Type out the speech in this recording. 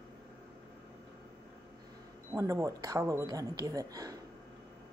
Wonder what colour we're going to give it.